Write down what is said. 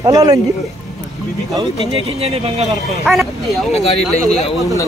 ಅಲ್ಲೊಂಜಿ ಅವು ಕಿಂಜ ಕಿಂಜನೆ ಬಂಗ ಬರ್ಪ. ಗಾಡಿ ಇಲ್ಲ.